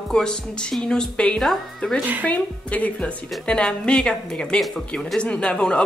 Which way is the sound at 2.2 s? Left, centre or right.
Centre.